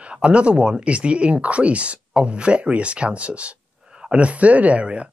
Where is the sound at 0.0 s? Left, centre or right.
Right.